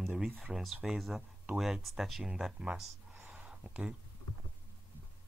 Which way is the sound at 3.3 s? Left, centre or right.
Right.